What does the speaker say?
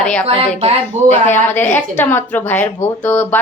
আপনাদেরকে দেখাই আমাদের একটা মাত্র ভাইয়ের বউ। তো।